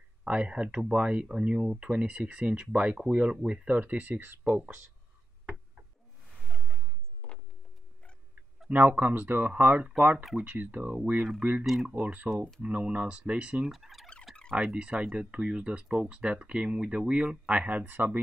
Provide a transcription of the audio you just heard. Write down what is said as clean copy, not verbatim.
I had to buy a new 26-inch bike wheel with 36 spokes. Now comes the hard part, which is the wheel building, also known as lacing. I decided to use the spokes that came with the wheel. I had sub.